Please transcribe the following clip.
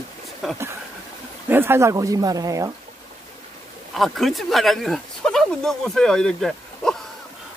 왜 살살 거짓말을 해요? 아, 거짓말 아니고 손 한번 넣어보세요, 이렇게.